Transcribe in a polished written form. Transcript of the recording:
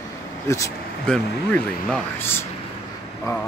It's been really nice.